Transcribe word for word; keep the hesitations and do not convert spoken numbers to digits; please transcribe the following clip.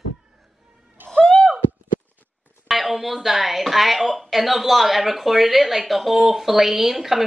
I almost died. I, in the vlog, I recorded it, like the whole flame coming.